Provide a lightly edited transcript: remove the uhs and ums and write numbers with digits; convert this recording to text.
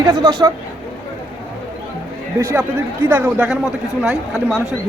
ঠিক আছে দর্শক, বেশি আপনাদেরকে কি দেখার মতো কিছু নাই, খালি মানুষের।